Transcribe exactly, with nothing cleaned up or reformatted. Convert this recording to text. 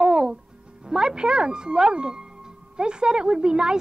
Old. My parents loved it. They said it would be nice.